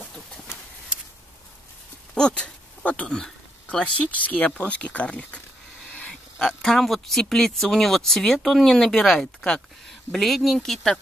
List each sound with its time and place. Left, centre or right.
2.1 s speech: centre
6.4 s speech: centre